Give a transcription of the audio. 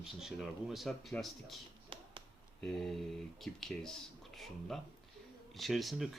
Şeyler var. Bu mesela plastik keep case kutusunda. İçerisinde.